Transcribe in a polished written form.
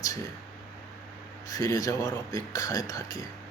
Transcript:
ফিরে যাওয়ার অপেক্ষায় থাকে।